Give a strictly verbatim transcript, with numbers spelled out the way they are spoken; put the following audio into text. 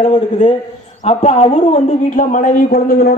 செலவெடுக்குது. அப்ப அவரும் வந்து வீட்டுல மனைவி குழந்தைகளோட.